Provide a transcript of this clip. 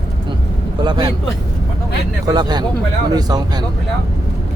คนละแผ่น มันต้องเห็นเนี่ย คนละแผ่น พกไปแล้ว มันมีสองแผ่น รถไปแล้ว